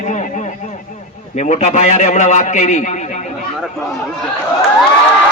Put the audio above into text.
મેં મોટા ભાઈ હારે હમણાં વાત કરી.